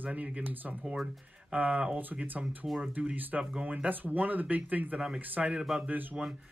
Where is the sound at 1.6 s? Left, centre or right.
Right.